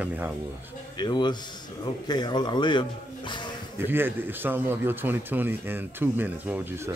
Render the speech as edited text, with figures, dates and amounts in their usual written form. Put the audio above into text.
Tell me how it was. It was okay. I lived. If you had to sum up your 2020 in 2 minutes, what would you say?